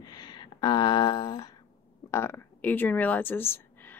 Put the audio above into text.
Adrian realizes.